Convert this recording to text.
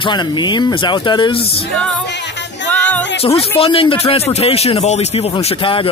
Trying to meme? Is that what that is? No. Well, so who's funding the transportation of all these people from Chicago?